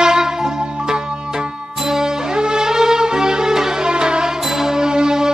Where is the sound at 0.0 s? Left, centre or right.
Centre.